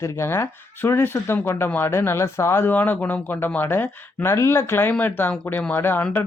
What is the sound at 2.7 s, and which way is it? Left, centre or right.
Speech, left.